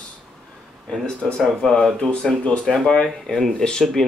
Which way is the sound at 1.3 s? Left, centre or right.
Centre.